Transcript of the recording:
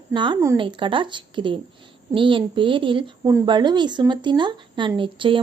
நான் உன்னை கடாட்சிக்கிறேன். நீ என் பேரில் உன் பளுவை சுமத்தினால் நான் நிச்சயம்.